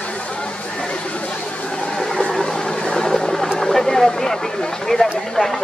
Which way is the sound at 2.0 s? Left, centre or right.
Left.